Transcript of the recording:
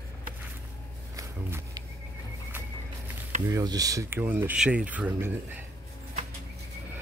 Maybe I'll just go in the shade for a minute.